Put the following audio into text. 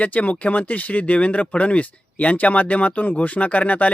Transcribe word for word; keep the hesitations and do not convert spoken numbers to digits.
राज्याचे मुख्यमंत्री श्री देवेंद्र फडणवीस यांच्या माध्यमातून घोषणा करण्यात आली.